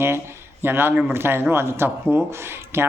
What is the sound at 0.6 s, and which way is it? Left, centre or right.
A woman's voice, right.